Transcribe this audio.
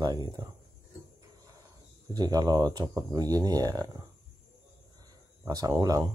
Lagi itu. Jadi kalau copot begini ya pasang ulang.